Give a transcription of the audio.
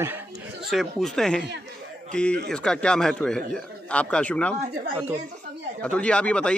से पूछते हैं कि इसका क्या महत्व है। आपका शुभ नाम? अतुल। अतुल जी, आप ये बताइए।